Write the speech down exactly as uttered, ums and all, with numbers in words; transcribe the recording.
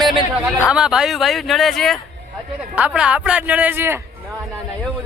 આમાં ભાઈ ભાઈ જ નડે છે, આપણા આપણા જ નડે છે. ના ના ના, એવું.